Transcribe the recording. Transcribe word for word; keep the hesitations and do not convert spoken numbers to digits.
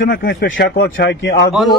کٲنٛسہِ پٮ۪ٹھ شک وک چھا کینٛہہ؟ اکھ گوٚو۔